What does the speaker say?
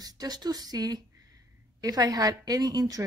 Just to see if I had any interest.